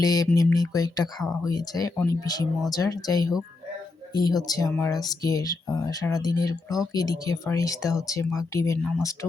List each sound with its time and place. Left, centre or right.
0.0 s speech: centre